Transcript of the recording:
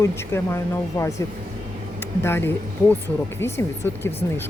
Я маю на увазі. Далі по 48% знижка.